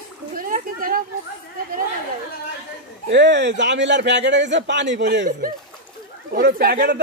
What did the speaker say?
এ জামিলার প্যাকেটে গেছে পানি পড়ে গেছে, ওর প্যাকেটে।